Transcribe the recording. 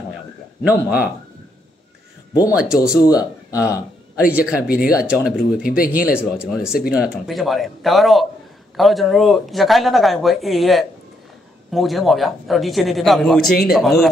ထောင်ရအောင်ဗျာ။ နောက်မှာ ဗိုလ်မကျော်စိုးက အဲ့ဒီရခိုင်ပြည်နယ်ကအကြောင်းနဲ့ ဘယ်လိုဖင်ပငင်းလဲဆိုတော့ ကျွန်တော်တို့ဆက်ပြီးတော့ ထောင် ပေးချင်ပါတယ်။ ဒါကတော့ကျွန်တော်တို့ ရခိုင်လက်နက်ကိုင်အဖွဲ့ AA ရဲ့ ငိုချင်းပေါ့ဗျာ။ အဲ့တော့ ဒီအခြေအနေတင်ပြပေးပါ ငိုချင်းတဲ့ငို။